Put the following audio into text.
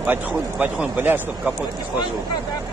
Потихоньку, потихоньку, бля, чтоб капот не сложил.